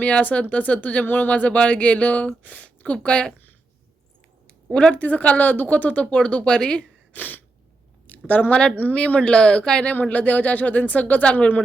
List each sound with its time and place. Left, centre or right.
0.0 s speech: left
4.7 s speech: centre
7.1 s sneeze: left
8.3 s speech: left